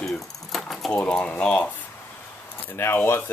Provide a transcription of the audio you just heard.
To pull it on and off. And now what